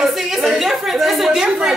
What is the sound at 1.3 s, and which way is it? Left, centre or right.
Speech, centre.